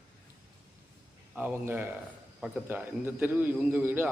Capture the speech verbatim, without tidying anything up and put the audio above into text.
அவங்க பக்கத்தில் இந்த தெரு இவங்க வீடு.